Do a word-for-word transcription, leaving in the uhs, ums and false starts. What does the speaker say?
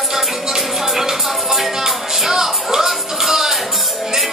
Rastafari.